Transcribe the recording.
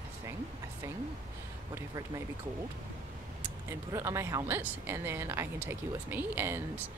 A thing, whatever it may be called, and put it on my helmet, and then I can take you with me and